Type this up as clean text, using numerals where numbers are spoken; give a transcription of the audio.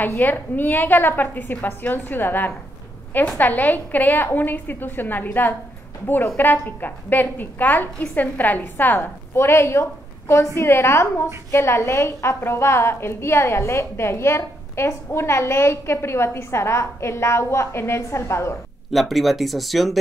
Ayer niega la participación ciudadana. Esta ley crea una institucionalidad burocrática, vertical y centralizada. Por ello, consideramos que la ley aprobada el día de ayer es una ley que privatizará el agua en El Salvador. La privatización de